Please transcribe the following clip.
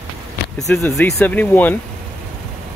This is a Z71.